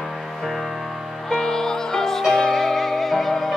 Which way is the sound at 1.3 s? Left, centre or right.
Centre.